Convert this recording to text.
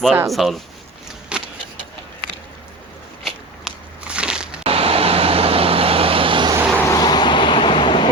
Var olun, sağ olun.